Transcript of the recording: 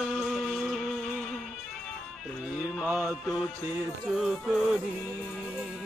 ప్రేమతో చేర్చుకొని.